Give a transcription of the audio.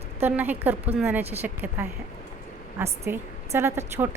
तर ना हे करपून जाण्याची शक्यता असते. चला तर छोटं.